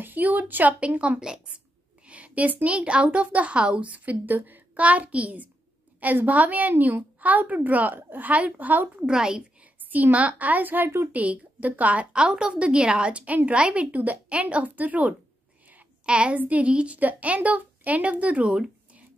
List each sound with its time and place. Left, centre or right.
0.0 s a woman's voice: right
9.0 s a woman's voice: centre
9.6 s a woman's voice: right